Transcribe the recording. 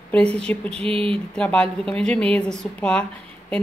Para esse tipo de trabalho do caminho de mesa, sousplat, é